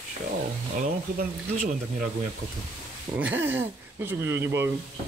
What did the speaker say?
Sio, ale on chyba, dlaczego on tak nie reaguje jak koty? Dlaczego się nie bawią?